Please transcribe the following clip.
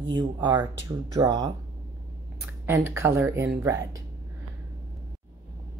You are to draw and color in red.